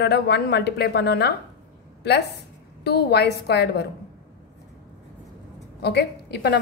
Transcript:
1 multiply பண்ணோன்னா plus 2y squared வரும். Okay, இப்போ நம்ம